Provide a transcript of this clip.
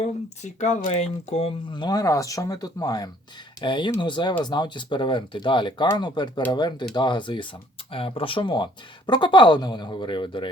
Цікавенько. Ну, гаразд, що ми тут маємо? Інгуз, Еваз, Наутіс перевернутий. Далі Кану перевернутий, Дагаз, Іса. Про що мова? Про копалини вони говорили, до речі.